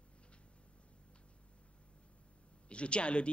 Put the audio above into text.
Et je tiens à le dire.